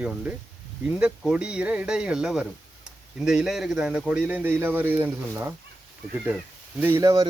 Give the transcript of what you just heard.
உண்டு. இந்த கொடியிற இடைகளில் வரும். இந்த இலை இருக்குதா, இந்த கொடியில் இந்த இலை வருதுன்னு சொன்னால் கிட்ட இந்த இலை.